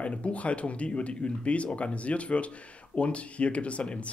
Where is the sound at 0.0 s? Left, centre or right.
Left.